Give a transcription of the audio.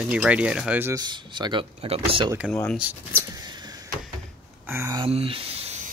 New radiator hoses. So I got the silicone ones.